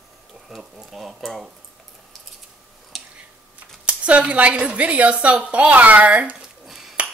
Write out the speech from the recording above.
So if you're liking this video so far,